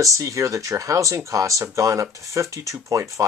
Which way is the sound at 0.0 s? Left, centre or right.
Right.